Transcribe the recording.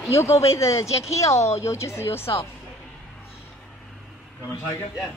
You go with Jackie or you just yourself? You want to take it? Yeah.